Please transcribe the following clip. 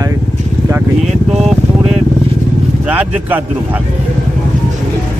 क्या ये तो पूरे राज्य का दुर्भाग्य है।